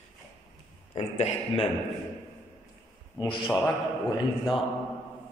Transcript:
عندنا حمام مشترك وعندنا.